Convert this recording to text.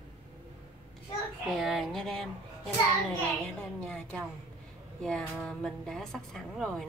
Và nha đam này là nha đam nhà chồng và mình đã sắc sẵn rồi.